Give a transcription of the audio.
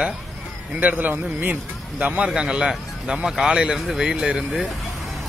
இந்த இடத்துல வந்து மீன், இந்த அம்மா இருக்காங்கல்ல, இந்த அம்மா காலையிலேருந்து வெயிலில் இருந்து.